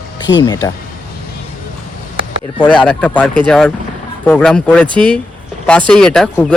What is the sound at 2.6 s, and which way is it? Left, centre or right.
Speech, centre.